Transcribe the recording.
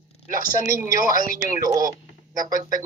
Laksan ninyo ang inyong loob na.